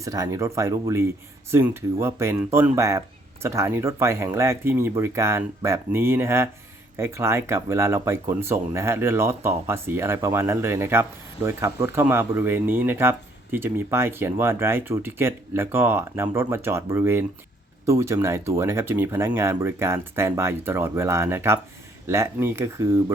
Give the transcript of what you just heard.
สถานีรถไฟลพบุรี ซึ่งถือว่าเป็นต้นแบบสถานีรถไฟแห่งแรกที่มีบริการแบบนี้นะฮะคล้ายๆกับเวลาเราไปขนส่งนะฮะเลื่อนล้อต่อภาษีอะไรประมาณนั้นเลยนะครับ โดยขับรถเข้ามาบริเวณนี้นะครับ ที่จะมีป้ายเขียนว่า Drive Thru Ticket แล้วก็นำรถมาจอดบริเวณ ตู้จำหน่ายตั๋วนะครับ จะมีพนักงานบริการ standby อยู่ตลอดเวลานะครับ และนี่ก็คือ